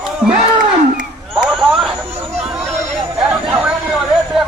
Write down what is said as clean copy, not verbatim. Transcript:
Balun.